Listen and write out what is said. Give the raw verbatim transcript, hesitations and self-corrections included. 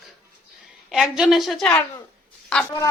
একজন এসেছে আর আর।